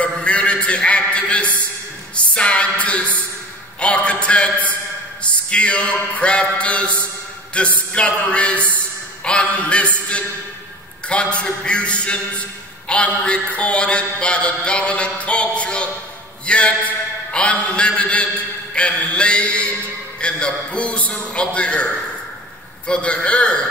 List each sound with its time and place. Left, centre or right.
0.0 s music: left
3.8 s a sound: left
5.5 s a man's voice: centre
11.1 s a man's voice: centre